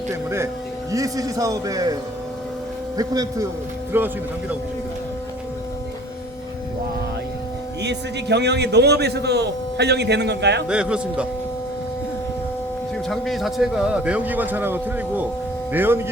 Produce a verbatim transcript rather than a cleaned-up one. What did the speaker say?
때문에 ESG 사업에 백 퍼센트 들어갈 수 있는 장비라고 보시면 됩니다. 와, ESG 경영이 농업에서도 활용이 되는 건가요? 네, 그렇습니다. 지금 장비 자체가 내연기관차랑은 틀리고 내연기